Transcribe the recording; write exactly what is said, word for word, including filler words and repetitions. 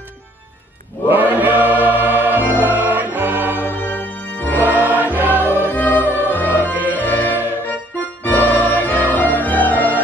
Bwana, Bwana, Bwana utuhurumie.